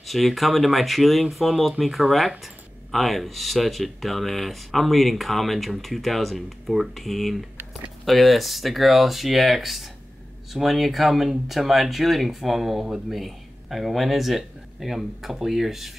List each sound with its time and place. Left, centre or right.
0.0 s speech: centre